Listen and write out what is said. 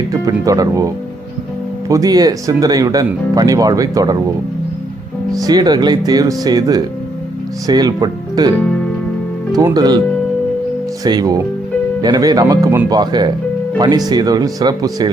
பின்தொடர்வோம். புதிய சிந்தனையுடன் பணிவாழ்வை தொடர்வோம். சீடர்களை தேர்வு செய்து செயல்பட்டு தூண்டுதல் செய்வோம். எனவே நமக்கு முன்பாக பணி செய்தவர்கள் சிறப்பு செயல்.